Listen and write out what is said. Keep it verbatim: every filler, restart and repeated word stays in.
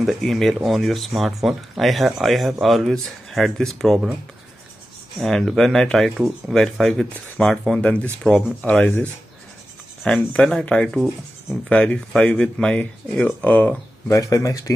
The email on your smartphone. I have I have always had this problem, and when I try to verify with smartphone, then this problem arises. And when I try to verify with my uh, verify my Steam.